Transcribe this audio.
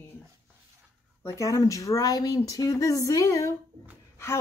Look at him driving to the zoo. How